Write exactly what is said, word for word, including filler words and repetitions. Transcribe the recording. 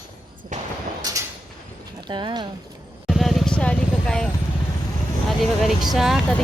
आता चला, रिक्षा आली का काय? आली बघा रिक्षा आता.